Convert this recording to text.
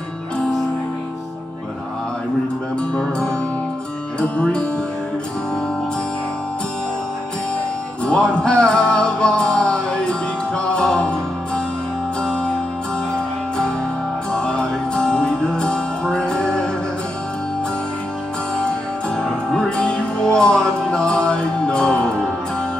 But I remember everything. What have I become? My sweetest friend, everyone I know.